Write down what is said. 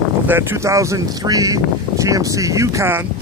Of that 2003 GMC Yukon.